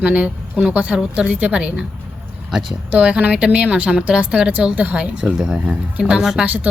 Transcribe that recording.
মানে কোনো কথার উত্তর দিতে পারি না। আচ্ছা। তো এখন আমি একটা মেয়ে মানুষ, আমার তো রাস্তাঘাটে চলতে হয়। চলতে হয়, হ্যাঁ। কিন্তু আমার পাশে তো।